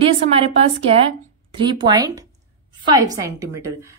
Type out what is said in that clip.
Radius हमारे पास क्या है, 3.5 सेंटीमीटर।